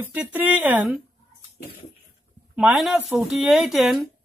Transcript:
53n minus 48n.